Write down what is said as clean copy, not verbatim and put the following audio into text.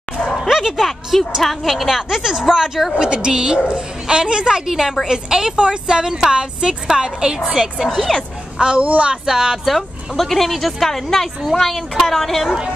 Look at that cute tongue hanging out. This is Roger with a D, and his ID number is A4756586, and he is a Lhasa Apso. Look at him, he just got a nice lion cut on him.